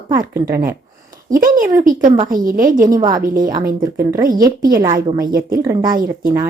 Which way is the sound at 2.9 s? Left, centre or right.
Centre.